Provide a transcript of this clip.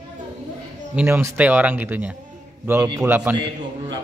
Minimum stay orang gitunya. 28. Stay.